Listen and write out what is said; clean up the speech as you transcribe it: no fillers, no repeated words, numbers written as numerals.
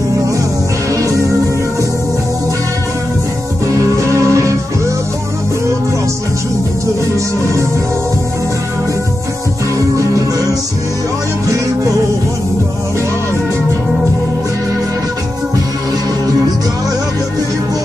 We're gonna go across the Jupiter sun and see all your people one by one. We gotta help your people.